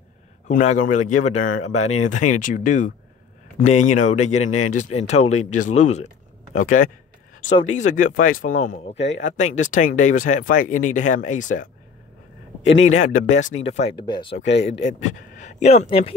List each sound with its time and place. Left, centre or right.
0.5 s a man's voice: left
8.9 s speech: left
9.4 s speech: left
12.6 s speech: left
12.9 s a man's voice: left
14.3 s speech: left
15.0 s a man's voice: left